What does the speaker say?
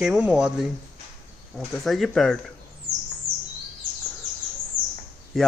Queima o módulo, hein? Vamos até sair de perto. E